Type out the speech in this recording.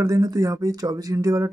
कर देंगे तो यहाँ पे 24 घंटे वाला।